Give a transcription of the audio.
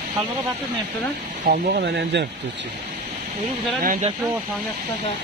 Qalmoqqa vaqt nemsadan? Qalmoqqa mana hamdan tutchi. O'ri. Nandaki o sanga qilsa.